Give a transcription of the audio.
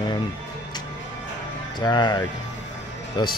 Tak.